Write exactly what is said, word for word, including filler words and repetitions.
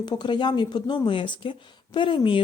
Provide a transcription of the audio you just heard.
По краям і по дну миски, перемішую.